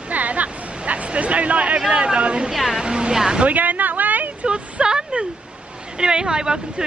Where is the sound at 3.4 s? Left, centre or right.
Right.